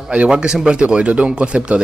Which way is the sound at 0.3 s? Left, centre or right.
Right.